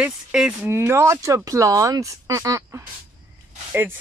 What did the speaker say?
This is not a plant. It's